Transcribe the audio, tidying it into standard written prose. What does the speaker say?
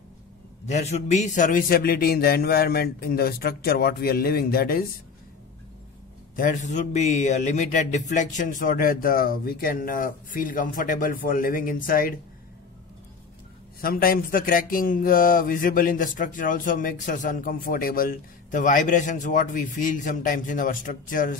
There should be serviceability in the environment, in the structure what we are living. That is, there should be a limited deflection so that we can feel comfortable for living inside. Sometimes the cracking visible in the structure also makes us uncomfortable. The vibrations what we feel sometimes in our structures.